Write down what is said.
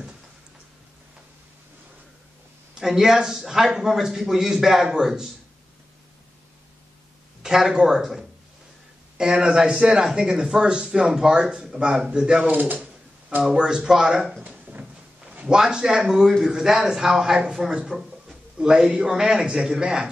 And yes, high performance people use bad words. Categorically. And as I said, I think in the first film part about The Devil Wears Prada, watch that movie because that is how a high performance lady or man executive acts.